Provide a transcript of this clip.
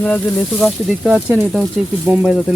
আপনারা যে লেচু গাছটি দেখতে পাচ্ছেন এটা হচ্ছে একটি বোম্বাই জাতের।